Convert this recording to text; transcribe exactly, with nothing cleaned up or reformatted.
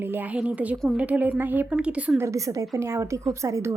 आहे. आणि इथं जे कुंडे ठेवले आहेत ना, हे पण किती सुंदर दिसत आहेत, पण यावरती खूप सारी धूळ.